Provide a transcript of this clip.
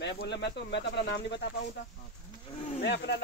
मैं बोलना, मैं तो अपना नाम नहीं बता पाऊंगा। मैं अपना।